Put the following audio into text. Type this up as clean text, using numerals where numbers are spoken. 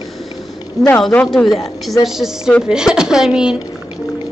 No, don't do that, because that's just stupid. I mean,